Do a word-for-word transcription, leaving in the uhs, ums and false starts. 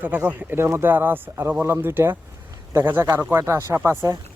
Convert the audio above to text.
দেখো, এটার মধ্যে আরো আছে, আরো বললাম দুইটা। দেখা যাক আরো কয়টা সাপ আছে।